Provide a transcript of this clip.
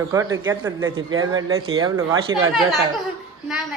ખોટું કહેતો જ નથી, પેમેન્ટ નથી, એમનો આશીર્વાદ જોતા. ના.